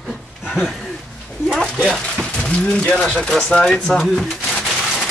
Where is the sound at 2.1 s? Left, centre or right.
Centre.